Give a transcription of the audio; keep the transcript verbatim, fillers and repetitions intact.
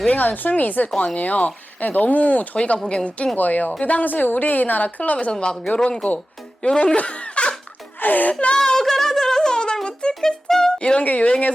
유행하는 춤이 있을 거 아니에요. 네, 너무 저희가 보기엔 웃긴 거예요. 그 당시 우리나라 클럽에서는 막 요런 거, 요런 거. 나 오그라들어서 오늘 못 찍겠어. 이런 게 유행해서.